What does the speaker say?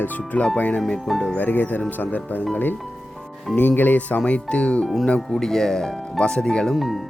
சுற்றுலா பயணம் மேற்கொண்டு வருகை தரும் சந்தர்ப்பங்களில் நீங்களே சமைத்து உண்ணக்கூடிய வசதிகளும்.